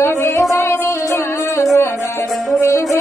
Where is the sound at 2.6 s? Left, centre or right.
Left.